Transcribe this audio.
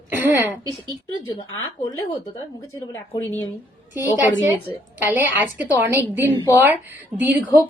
হ্যাঁ। ইস, একটুর জন্য আ করলে হতো, তবে মুখে ছিল বলে আ করিনি আমি। ও করে ঠিক আছে, দিয়েছে। তাহলে আজকে তো অনেক দিন পর, দীর্ঘ।